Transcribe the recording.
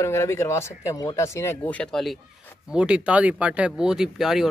वगैरह भी करवा सकते हैं। मोटा सीना है, गोश्त वाली मोटी ताज़ी पट है, बहुत ही प्यारी। और।